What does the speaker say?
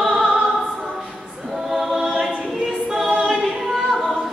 Золотисто-белом.